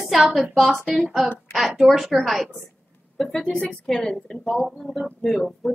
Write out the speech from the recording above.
South of Boston at Dorchester Heights. The 56 cannons involved in the move were